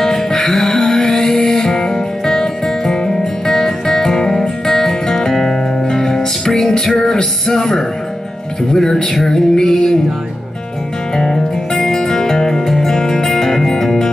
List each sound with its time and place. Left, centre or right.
0.0 s music: centre
11.1 s music: centre